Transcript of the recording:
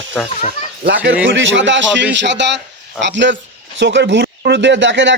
আচ্ছা আচ্ছা। লাখের খুঁটি সাদা, শিং সাদা, আপনার চোখের ভুরু দিয়ে দেখেন।